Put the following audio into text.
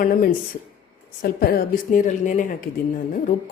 ಒಣಮೆಣಸು ಸ್ವಲ್ಪ ಬಿಸಿನೀರಲ್ಲಿ ನೆನೆ ಹಾಕಿದ್ದೀನಿ ನಾನು..